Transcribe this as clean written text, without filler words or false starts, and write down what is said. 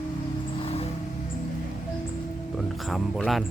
ต้นขามโบราณ